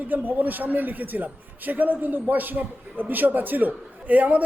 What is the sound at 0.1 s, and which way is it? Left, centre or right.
A man's voice, right.